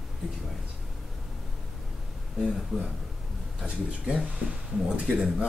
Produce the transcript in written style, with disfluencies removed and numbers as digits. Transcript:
이렇게 봐야지. 예, 보여 안 보여? 다시 그려줄게. 그럼 어떻게 되는 거야?